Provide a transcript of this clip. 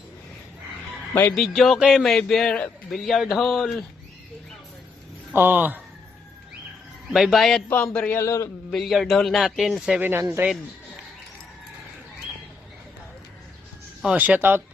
May videoke, may billiard hall. Oh. May bayad po ang billiard hall natin, 700. Oh, shout out.